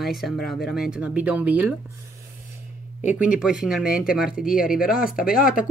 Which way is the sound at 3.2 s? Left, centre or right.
Centre.